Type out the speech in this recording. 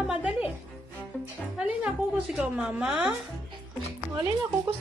Madali. Halina, kukus ikaw, mama. Halina, kukus.